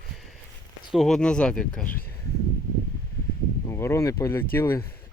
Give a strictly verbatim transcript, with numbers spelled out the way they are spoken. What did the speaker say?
Сто год назад, як кажуть. Ну, ворони полетіли.